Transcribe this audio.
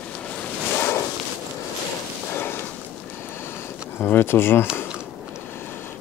В эту же.